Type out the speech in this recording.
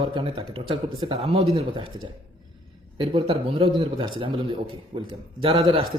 হওয়ার কারণে তাকে টর্চার করতেছে, তার আম্মাও দিনের পথে আসতে চায়, এরপরে তার বোনরাও দিনের পথে আসতে চায়। আমি বললাম যে ওকে, welcome, যারা যারা আসতে।